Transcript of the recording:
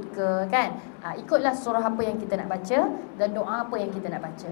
Ke kan. Ikutlah surah apa yang kita nak baca dan doa apa yang kita nak baca.